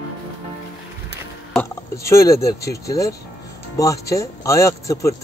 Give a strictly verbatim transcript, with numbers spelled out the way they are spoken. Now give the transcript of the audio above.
Şöyle der çiftçiler, bahçe ayak tıpır.